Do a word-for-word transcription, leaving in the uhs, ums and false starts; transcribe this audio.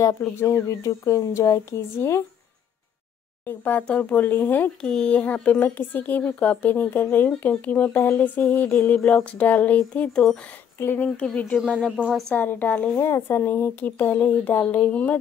आप लोग जो है वीडियो को एंजॉय कीजिए। एक बात और बोलनी है कि यहाँ पे मैं किसी की भी कॉपी नहीं कर रही हूँ, क्योंकि मैं पहले से ही डेली ब्लॉग्स डाल रही थी, तो क्लीनिंग के वीडियो मैंने बहुत सारे डाले हैं। ऐसा नहीं है कि पहले ही डाल रही हूँ मैं।